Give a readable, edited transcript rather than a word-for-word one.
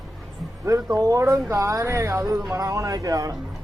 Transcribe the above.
ഇതൊരു തോടും കാനയും അത് മണമണയൊക്കെയാണ്.